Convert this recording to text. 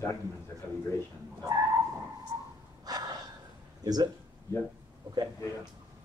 Argument is a calibration. Is it? Yeah. Okay. Yeah.